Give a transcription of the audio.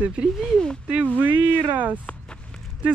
Привет, ты вырос. Ты